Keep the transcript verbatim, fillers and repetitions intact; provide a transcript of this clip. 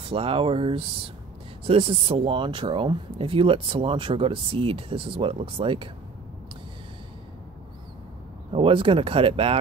Flowers. So this is cilantro. If you let cilantro go to seed, this is what it looks like. I was gonna cut it back.